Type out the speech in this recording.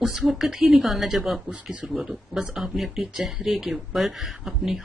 उस वक्त ही निकालना जब आपको उसकी जरूरत हो। बस आपने अपने चेहरे के ऊपर अपने।